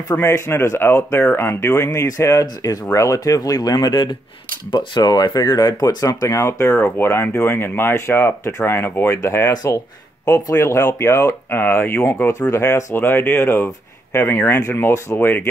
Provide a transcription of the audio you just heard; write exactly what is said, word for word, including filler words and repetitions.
Information that is out there on doing these heads is relatively limited, but so I figured I'd put something out there of what I'm doing in my shop to try and avoid the hassle. Hopefully it'll help you out. Uh, you won't go through the hassle that I did of having your engine most of the way to get.